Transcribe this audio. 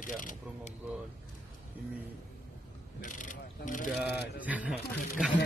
Ajak ngobrol-ngobrol. Ini kuda di sana.